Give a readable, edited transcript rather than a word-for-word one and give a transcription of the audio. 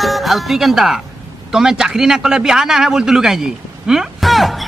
ଆଉ ତୁଇ କେନ୍ତା? ତମେ ଚାକରି ନା କଲେ ବିହା ନା ହେ ବୋଲୁଥିଲୁ କାଏଁ ଯେ?